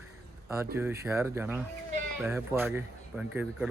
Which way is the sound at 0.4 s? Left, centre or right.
Centre.